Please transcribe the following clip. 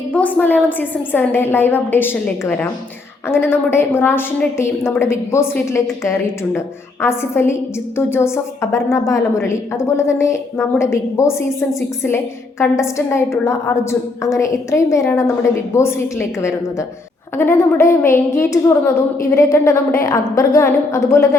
Big boss Malayalam season 7-ന്റെ live അപ്ഡേഷനിലേക്ക് വരാം. അങ്ങനെ നമ്മുടെ മിറാഷിന്റെ ടീം നമ്മുടെ ബിഗ് ബോസ് വീട്ടിലേക്ക് കയറിയിട്ടുണ്ട്. ആസിഫ് അലി, ജിത്തു ജോസഫ്, അപർണ ബാലമുരളി, അതുപോലെ തന്നെ നമ്മുടെ big boss season 6-ലെ contestant ആയിട്ടുള്ള അർജുൻ, അങ്ങനെ ഇത്രയും പേരാണ് നമ്മുടെ ബിഗ് ബോസ് വീട്ടിലേക്ക് വരുന്നത്. അങ്ങനെ നമ്മുടെ മെയിൻ ഗേറ്റ് തുറന്നതും ഇവരെ കണ്ട് നമ്മുടെ അക്ബർ ഖാനും അതുപോലെ തന്നെ.